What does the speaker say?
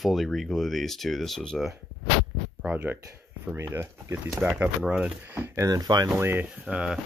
Fully reglue these two. This was a project for me to get these back up and running. And then finally,